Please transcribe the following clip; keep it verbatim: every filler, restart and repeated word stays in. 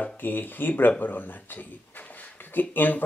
के ही बराबर होना चाहिए, क्योंकि इन।